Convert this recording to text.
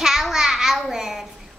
Cala Islands.